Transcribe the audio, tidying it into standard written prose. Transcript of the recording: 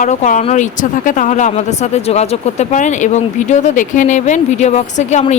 আরও করানোর ইচ্ছা থাকে তাহলে আমাদের সাথে যোগাযোগ করতে পারেন এবং ভিডিওতে দেখে নেবেন, ভিডিও বক্সে গিয়ে আমরা।